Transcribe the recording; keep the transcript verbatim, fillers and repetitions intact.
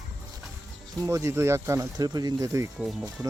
순머지도 약간 덜 풀린 데도 있고 뭐 그런.